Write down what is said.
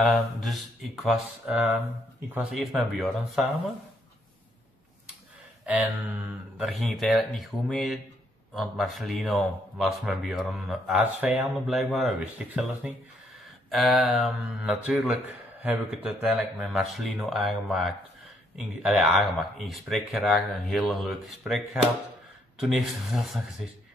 Dus ik was eerst met Bjorn samen. En daar ging het eigenlijk niet goed mee, want Marcelino was met Bjorn aartsvijanden blijkbaar, dat wist ik zelfs niet. Natuurlijk heb ik het uiteindelijk met Marcelino aangemaakt, in gesprek geraakt, een heel leuk gesprek gehad. Toen heeft hij zelfs nog gezegd,